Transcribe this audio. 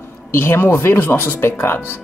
e remover os nossos pecados.